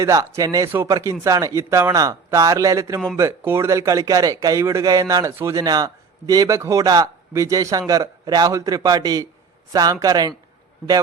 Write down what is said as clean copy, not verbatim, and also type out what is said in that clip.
Chennai super കിങ്സാണ് ഇത്തവണ താരലേലത്തിന് മുമ്പ് കൂടുതൽ കളിക്കാരെ കൈവിടുക എന്നാണ് സൂചന. Deepak Hooda, Vijay Shankar, Rahul Tripathi, Sam Curran,